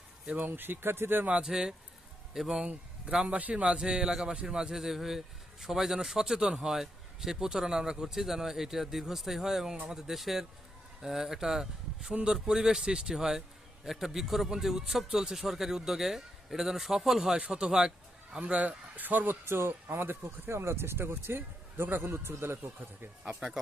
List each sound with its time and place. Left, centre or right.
0.3 s a man's voice: right
1.3 s speech: centre
3.2 s speech: right
10.1 s speech: centre
18.3 s a man's voice: right